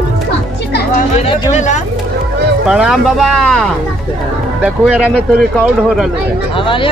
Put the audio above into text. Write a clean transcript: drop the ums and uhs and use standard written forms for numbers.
प्रणाम बाबा। देखो एरा में तो रिकॉर्ड हो रहलो है।